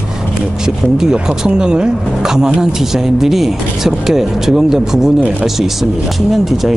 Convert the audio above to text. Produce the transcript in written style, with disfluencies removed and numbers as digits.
역시 공기 역학 성능을 감안한 디자인들이 새롭게 적용된 부분을 알 수 있습니다. 측면 디자인.